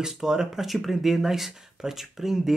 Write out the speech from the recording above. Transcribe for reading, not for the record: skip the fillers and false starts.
História para te prender.